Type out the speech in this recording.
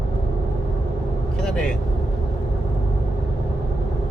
แค่นั้นเอง